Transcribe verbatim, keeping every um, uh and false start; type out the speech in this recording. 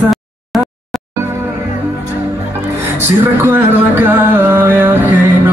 Si recuerda cada viaje y no.